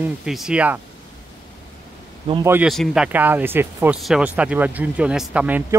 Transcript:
Sia, non voglio sindacare se fossero stati raggiunti onestamente.